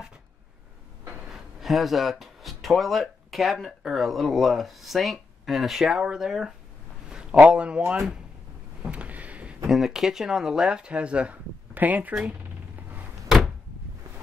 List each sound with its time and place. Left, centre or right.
1.2 s speech: centre
8.8 s boat: centre
9.7 s speech: centre; by 12.1 s right